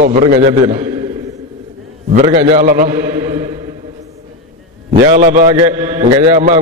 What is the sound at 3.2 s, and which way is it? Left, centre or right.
Chant, centre.